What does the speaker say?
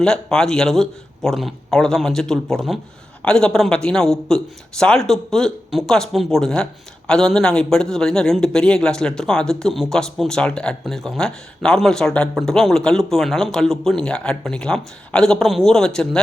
பாதி அளவு போடணும். அவ்வளோதான் மஞ்சத்தூள் போடணும். அதுக்கப்புறம் பார்த்தீங்கன்னா உப்பு, சால்ட் உப்பு 3/4 ஸ்பூன் போடுங்க. அது வந்து நாங்கள் இப்போ எடுத்தது பார்த்திங்கன்னா 2 பெரிய கிளாஸில் எடுத்துருக்கோம். அதுக்கு 3/4 spoon salt add பண்ணியிருக்கோங்க. Normal salt add பண்ணிருக்கோம். உங்களுக்கு கல்லுப்பு வேணாலும் கல்லுப்பு நீங்கள் ஆட் பண்ணிக்கலாம். அதுக்கப்புறம் ஊற வச்சிருந்த